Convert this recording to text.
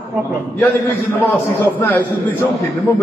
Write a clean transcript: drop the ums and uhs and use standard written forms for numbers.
The only reason the mast is off now is because we're talking. And when